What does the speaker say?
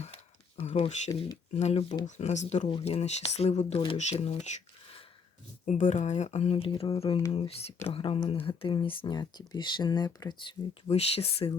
Гроші, на любов, на здоров'я, на щасливу долю жіночу. Убираю, анулірую, руйную всі програми негативні зняті, більше не працюють. Вищі сили.